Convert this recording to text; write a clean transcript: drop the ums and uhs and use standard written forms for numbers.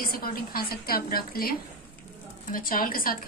इस अकॉर्डिंग खा सकते हैं आप, रख लें। मैं चावल के साथ।